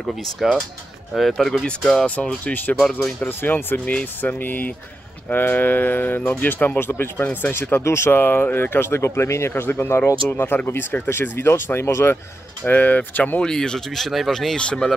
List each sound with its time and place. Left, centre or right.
0.0 s speech: centre; by 2.7 s left
2.8 s speech: centre
3.2 s speech: left
12.6 s speech: left
13.4 s speech: centre